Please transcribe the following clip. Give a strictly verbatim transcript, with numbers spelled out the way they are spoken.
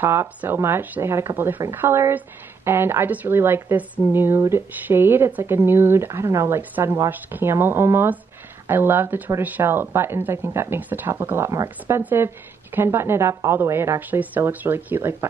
Top so much. They had a couple different colors, and I just really like this nude shade. It's like a nude, I don't know, like sun-washed camel almost. I love the tortoiseshell buttons. I think that makes the top look a lot more expensive. You can button it up all the way. It actually still looks really cute, like